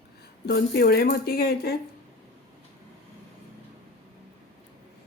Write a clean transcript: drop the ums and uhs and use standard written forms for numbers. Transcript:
दोन पिवळे मोती घ्यायचे.